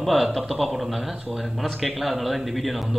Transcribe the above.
ரொம்ப தப்பு தப்பாக போட்டிருந்தாங்க. ஸோ எனக்கு மனசு கேட்கல, அதனால தான் இந்த வீடியோ நான் வந்து.